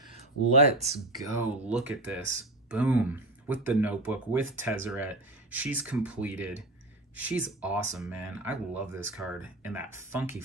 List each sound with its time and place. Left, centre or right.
0.6 s speech: centre
1.3 s speech: centre